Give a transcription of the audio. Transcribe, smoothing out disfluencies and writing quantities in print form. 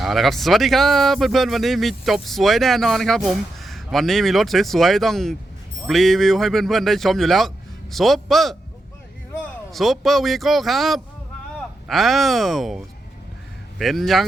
เอาละครับ สวัสดีครับเพื่อนๆวันนี้มีจบสวยแน่นอนครับผม วันนี้มีรถสวยๆต้อง รีวิวให้เพื่อนๆได้ชมอยู่แล้วซูเปอร์วีโก้ครับ อ้าว เป็นยัง